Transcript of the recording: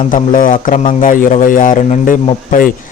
ప్రాంతంలో అక్రమంగా 26 నుండి 30.